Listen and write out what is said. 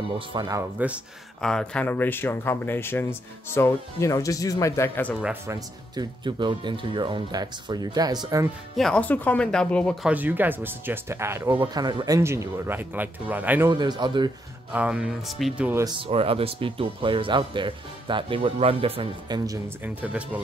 Most fun out of this kind of ratio and combinations. So, you know, just use my deck as a reference to build into your own decks for you guys. And yeah, also comment down below what cards you guys would suggest to add or what kind of engine you would like to run. I know there's other speed duelists or other speed duel players out there that they would run different engines into this.